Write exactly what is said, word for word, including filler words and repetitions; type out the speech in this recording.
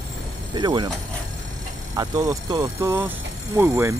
Pero bueno, a todos, todos, todos, muy buen.